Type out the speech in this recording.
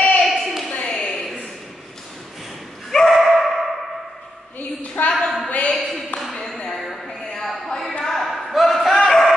Way too late. You traveled way too deep in there. You're hanging out. Call your dog. Monica!